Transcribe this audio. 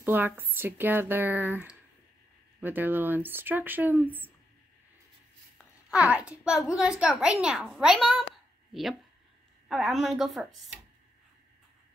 Blocks together with their little instructions. Alright, but we're gonna start right now. Right, Mom? Yep. Alright, I'm gonna go first.